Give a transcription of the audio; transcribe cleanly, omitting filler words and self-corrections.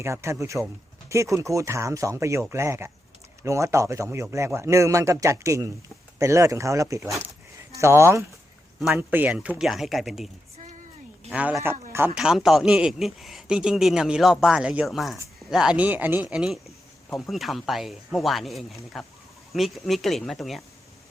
ครับท่านผู้ชมที่คุณครูถามสองประโยคแรกอะ ลุงก็ตอบไปสองประโยคแรกว่าหนึ่งมันกำจัดกิ่งเป็นเลิศของเขาแล้วปิดไว้ สอง มันเปลี่ยนทุกอย่างให้กลายเป็นดิน ใช่ เอาละครับคำถามตอบนี่อีกนี่จริง ๆ ดินน่ะมีรอบบ้านแล้วเยอะมาก และอันนี้ ผมเพิ่งทำไปเมื่อวานนี้เองเห็นไหมครับ มีกลิ่นไหมตรงเนี้ย